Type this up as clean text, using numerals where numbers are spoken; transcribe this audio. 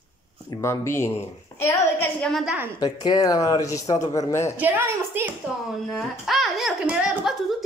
I bambini. E allora perché si chiama Dan? Perché l'avevano registrato per me. Geronimo Stilton. Ah, è vero che mi aveva rubato tutti.